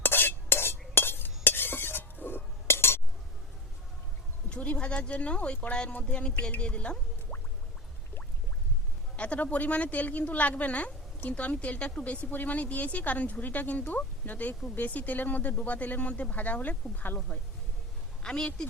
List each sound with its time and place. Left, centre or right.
0.0 s stir: left
4.4 s speech: centre
9.1 s speech: left
18.2 s speech: centre